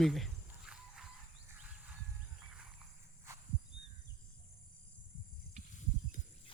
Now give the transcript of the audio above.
ನಿಮಗೆ.